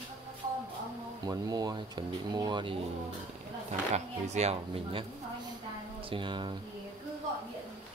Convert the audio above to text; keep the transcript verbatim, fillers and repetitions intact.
Muốn mua hay chuẩn bị mua thì tham khảo video của mình nhé. Xin uh,